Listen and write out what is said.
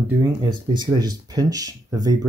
Doing is basically I just pinch the